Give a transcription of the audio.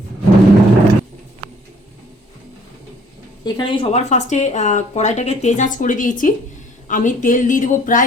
এখানে আমি সবার ফার্স্টে কড়াইটাকে তেজ আঁচ করে দিয়েছি। আমি তেল দিয়ে দেবো প্রায়।